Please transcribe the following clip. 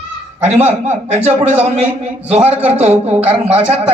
आणि मग त्यांच्या पुढे जाऊन मी जोहार करतो, कारण माझ्यात.